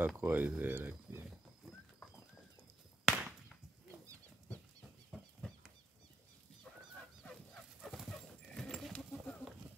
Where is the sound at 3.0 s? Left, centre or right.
Centre.